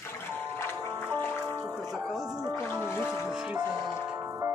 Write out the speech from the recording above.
Только заказывал, там ветер.